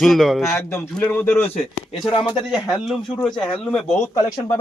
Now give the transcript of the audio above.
ঝুল দেওয়া রয়েছে। হ্যাঁ, একদম ঝুলের মধ্যে রয়েছে। এছাড়া আমাদের এই যে হ্যান্ডলুম শুরু রয়েছে, হ্যান্ডলুমে বহুত কালেকশন পাবেন।